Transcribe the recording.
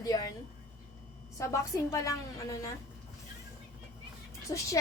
Yarn. Sa boxing pa lang, ano na. So,